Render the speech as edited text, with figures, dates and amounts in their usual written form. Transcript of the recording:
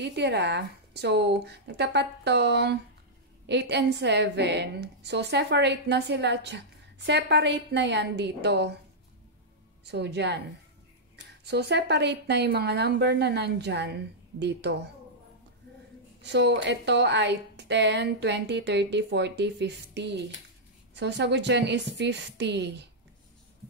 Titira. So, nagtapat tong 8 and 7. So, separate na sila. Separate na yan dito. So, dyan. So, separate na yung mga number na nandyan dito. So, ito ay 10, 20, 30, 40, 50. So, sagot dyan is 50.